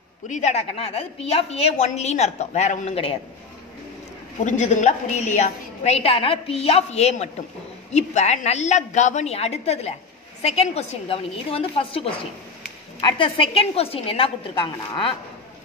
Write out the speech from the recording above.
புரியுதாடா கண்ணா? அதாவது P of ஏ ஒன்லின்னு அர்த்தம், வேற ஒன்றும் கிடையாது. புரிஞ்சுதுங்களா, புரியலையா? ரைட். அதனால பி ஆஃப் ஏ மட்டும். இப்போ நல்லா கவனி. அடுத்ததுல செகண்ட் கொஸ்டின் கவனிங்க. இது வந்து ஃபர்ஸ்ட் கொஸ்டின். அடுத்த செகண்ட் கொஸ்டின் என்ன கொடுத்துருக்காங்கன்னா,